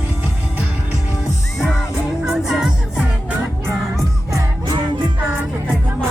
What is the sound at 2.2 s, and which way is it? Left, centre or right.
Music, centre.